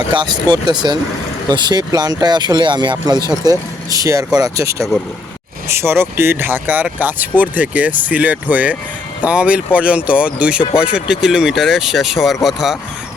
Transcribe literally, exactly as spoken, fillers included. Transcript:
কাজ করতেছেন। তো সেই প্ল্যানটাই আসলে আমি আপনাদের সাথে শেয়ার করার চেষ্টা করব। সড়কটি ঢাকার কাঁচপুর থেকে সিলেট হয়ে তামাবিল পর্যন্ত দুইশো পঁয়ষট্টি কিলোমিটারে শেষ হওয়ার কথা।